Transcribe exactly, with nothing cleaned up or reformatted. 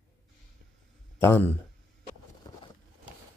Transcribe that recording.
Done.